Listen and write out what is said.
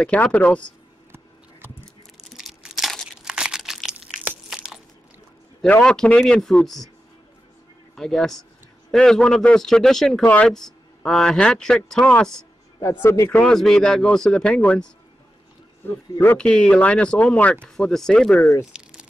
The Capitals. They're all Canadian foods, I guess. There's one of those tradition cards. Hat trick toss. That's Sidney Crosby. That goes to the Penguins. Rookie Linus Ullmark for the Sabres.